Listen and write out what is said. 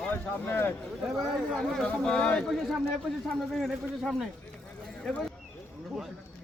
সামনে, 21-এর সামনে, 21-এর সামনে দেখেন, 21-এর সামনে।